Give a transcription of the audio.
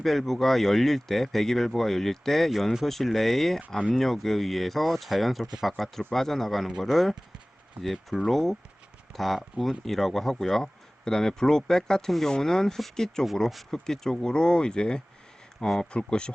밸브가 열릴 때, 배기 밸브가 열릴 때 연소실 내의 압력에 의해서 자연스럽게 바깥으로 빠져나가는 거를 이제 blow down이라고 하고요. 그 다음에 blowback 같은 경우는 흡기 쪽으로 이제 불꽃이.